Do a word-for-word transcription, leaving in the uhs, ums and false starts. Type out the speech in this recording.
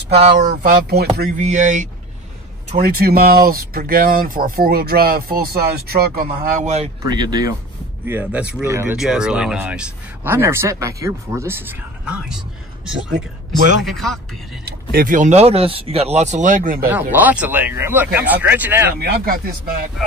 Power, five point three V eight, twenty-two miles per gallon for a four-wheel drive, full-size truck on the highway. Pretty good deal. Yeah, that's really good yeah, that's really gas mileage. Nice. Well, I've never sat back here before. This is kind of nice. This is like a, this well, is like a cockpit, isn't it? If you'll notice, you got lots of leg room back there. oh, Lots of leg room. Look, I'm okay, I, stretching out. I mean, I've got this back.